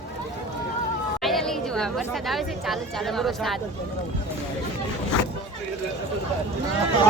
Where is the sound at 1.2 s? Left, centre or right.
Centre.